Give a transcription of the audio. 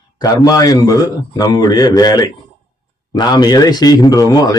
கர்மா என்பது நம்முடைய வேலை. நாம் எதை செய்கின்றோமோ அதை.